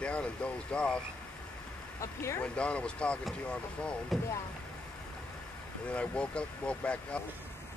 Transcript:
Down and dozed off. Up here? When Donna was talking to you on the phone. Yeah. And then I woke back up.